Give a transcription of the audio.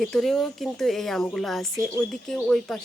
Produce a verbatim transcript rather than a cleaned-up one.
ভেতরেও কিন্তু এই আমগুলো আছে, ওইদিকে ওই পাশে।